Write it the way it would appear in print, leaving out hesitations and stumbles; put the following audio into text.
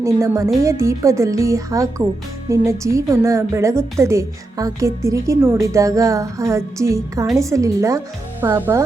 ನಿನ್ನ ಮನೆಯ ದೀಪದಲ್ಲಿ ಹಾಕು, ನಿನ್ನ ಜೀವನ ಬೆಳಗುತ್ತದೆ. ಆಕೆ ತಿರುಗಿ ನೋಡಿದಾಗ ಆ ಅಜ್ಜಿ ಕಾಣಿಸಲಿಲ್ಲ. ಬಾಬಾ.